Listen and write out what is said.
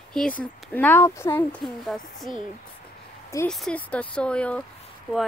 He's now planting the seeds. This is the soil.